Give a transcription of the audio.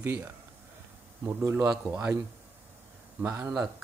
Vị ạ. Một đôi loa của Anh, mã là.